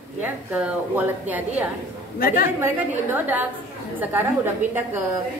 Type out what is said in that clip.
Ya, ke walletnya dia. Mereka di Indodax, sekarang udah pindah ke